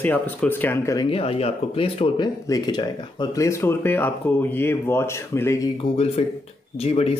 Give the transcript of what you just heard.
आप इसको स्कैन करेंगे, आइए आपको प्ले स्टोर पे लेके जाएगा और प्ले स्टोर पे आपको ये वॉच मिलेगी Google Fit G Buddy।